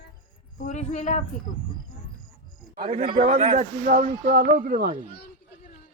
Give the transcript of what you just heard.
पुरुष लाव की कुकू. अरे मी जेव्हा बॅटरी लावली तो आलो इकडे माझे.